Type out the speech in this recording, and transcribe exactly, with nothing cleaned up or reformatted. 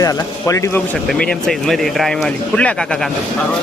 झाला. क्वालिटी बघू शकता, मीडियम साईजमध्ये ड्राय माल आहे. कुठला आहे काका कांदा?